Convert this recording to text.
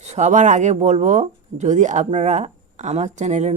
সবার আগে বলবো, যদি আপনারা আমার চ্যানেলে